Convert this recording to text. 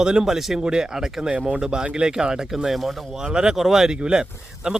മുതലും പലിശയും കൂടി അടയ്ക്കുന്ന എമൗണ്ട്, ബാങ്കിലേക്ക് അടയ്ക്കുന്ന എമൗണ്ട് വളരെ കുറവായിരിക്കും അല്ലേ?